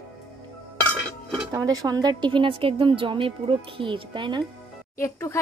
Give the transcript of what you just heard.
তো আমাদের সন্ধ্যার টিফিন আজকে একদম জমে পুরো ক্ষীর, তাই না? একটু।